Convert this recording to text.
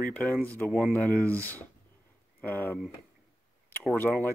Three pins, the one that is horizontal like